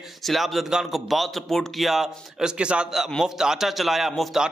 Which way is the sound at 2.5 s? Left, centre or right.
Right.